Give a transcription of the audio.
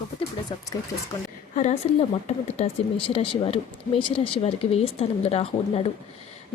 ఇప్పుడే సబ్స్క్రైబ్ చేసుకోండి. ఆ రాశుల్లో మొట్టమొదటి రాశి మేషరాశి వారు. మేషరాశి వారికి 1000 స్థానంలో రాహు ఉన్నాడు.